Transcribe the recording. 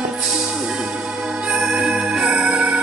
Nafsu.